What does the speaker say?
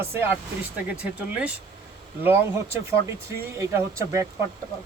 আছে 38 থেকে 46, লং হচ্ছে 43। এটা হচ্ছে ব্যাক পার্ট।